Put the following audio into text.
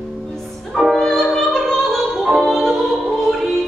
Веселка брала воду у.